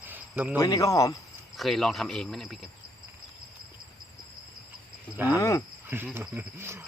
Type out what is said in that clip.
นุ่มๆ เฮ้ยนี่ก็หอม เคยลองทำเองไหมเนี่ยพี่เกม อืม